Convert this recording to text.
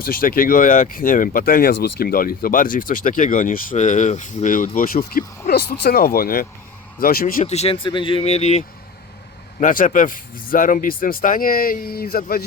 Coś takiego jak, nie wiem, patelnia z wózkiem doli. To bardziej w coś takiego niż w dwuosiówki, po prostu cenowo, nie? Za 80 tysięcy będziemy mieli naczepę w zarąbistym stanie i za